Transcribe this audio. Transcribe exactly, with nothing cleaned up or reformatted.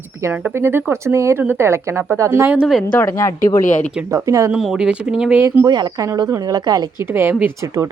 യോജിപ്പിക്കണം കേട്ടോ. പിന്നെ ഇത് കുറച്ച് നേരം ഒന്ന് തിളയ്ക്കണം. അപ്പോൾ അത് നന്നായി ഒന്ന് വെന്തുടഞ്ഞാൽ അടിപൊളിയായിരിക്കും കേട്ടോ. പിന്നെ അതൊന്ന് മൂടി വെച്ച് പിന്നെ ഞാൻ വേഗം പോയി അലക്കാനുള്ള തുണികളൊക്കെ അലക്കിയിട്ട് വേഗം വിരിച്ചിട്ടു.